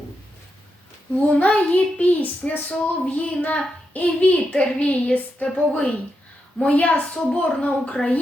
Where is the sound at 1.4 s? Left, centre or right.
Left.